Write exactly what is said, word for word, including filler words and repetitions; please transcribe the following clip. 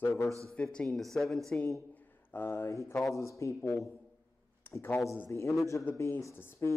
So verses fifteen to seventeen, uh, he causes people, he causes the image of the beast to speak.